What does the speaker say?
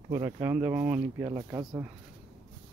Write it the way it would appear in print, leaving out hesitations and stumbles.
Por acá donde vamos a limpiar la casa.